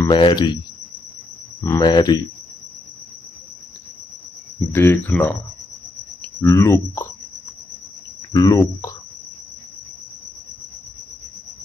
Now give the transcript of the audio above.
Mary, Mary. देखना, look, look.